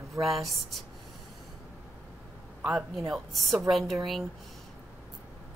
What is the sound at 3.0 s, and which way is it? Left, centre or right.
Speech, centre.